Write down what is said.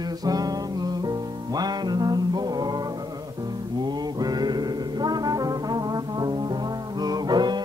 Yes, I'm the whining boy. Oh, baby. The